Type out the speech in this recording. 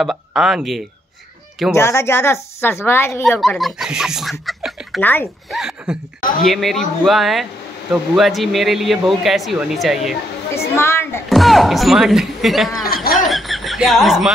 अब आएंगे। क्यों? ज्यादा ज्यादा सब्सक्राइब भी अब कर दे। नहीं। ये मेरी बुआ है, तो बुआ जी मेरे लिए बहू कैसी होनी चाहिए? स्मार्ट। स्मार्ट।